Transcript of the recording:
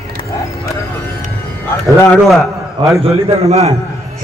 எல்லாம் ஆடுவா, அவளுக்கு சொல்லி தரணுமா?